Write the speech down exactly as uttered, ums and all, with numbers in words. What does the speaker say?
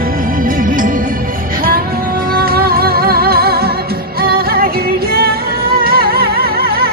啊儿。